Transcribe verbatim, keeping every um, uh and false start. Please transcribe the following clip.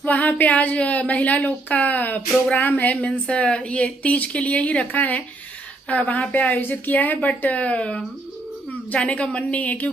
वहाँ पे आज महिला लोग का प्रोग्राम है, मीन्स ये तीज के लिए ही रखा है, वहाँ पे आयोजित किया है, बट जाने का मन नहीं है क्योंकि।